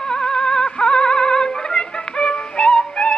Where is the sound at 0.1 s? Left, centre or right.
Left.